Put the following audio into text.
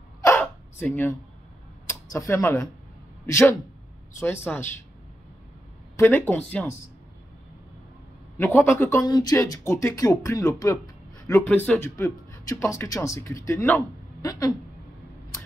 Ah, Seigneur, ça fait mal, hein? Jeunes, soyez sages. Prenez conscience. Ne crois pas que quand tu es du côté qui opprime le peuple, l'oppresseur du peuple, tu penses que tu es en sécurité. Non.